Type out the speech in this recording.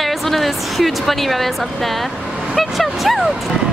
There's one of those huge bunny rabbits up there. It's so cute!